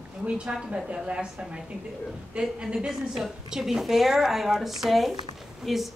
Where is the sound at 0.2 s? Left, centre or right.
Centre.